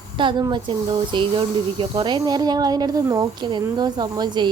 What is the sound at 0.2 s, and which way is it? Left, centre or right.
Speech, centre.